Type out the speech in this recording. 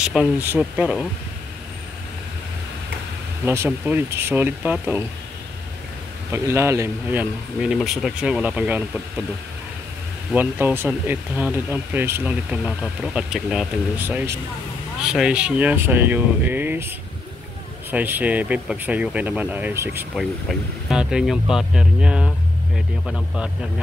Span super oh. Wala siyang punit, solid pa ito oh. Pag ilalim, ayan, minimal structure, wala pang ganong pudpud oh. 1,800 ang presyo lang nito mga kapro. Ka-check natin yung size. Size niya sa US size 7, pag sa UK naman ay 6.5. Natin yung partner niya. Pwede yung kanang partner niya.